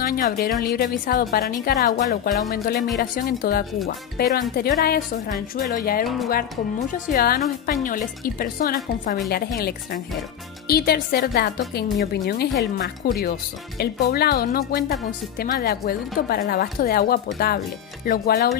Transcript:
Año abrieron libre visado para Nicaragua, lo cual aumentó la emigración en toda Cuba. Pero anterior a eso, Ranchuelo ya era un lugar con muchos ciudadanos españoles y personas con familiares en el extranjero. Y tercer dato, que en mi opinión es el más curioso. El poblado no cuenta con sistema de acueducto para el abasto de agua potable, lo cual ha